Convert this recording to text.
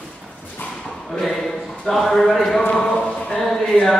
Okay, stop everybody, go, go, go. And the